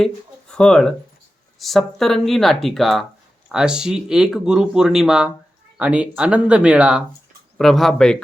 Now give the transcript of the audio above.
फळ, सप्तरंगी नाटिका, अशी एक गुरुपौर्णिमा आणि आनंद मेळा, प्रभा बैकर.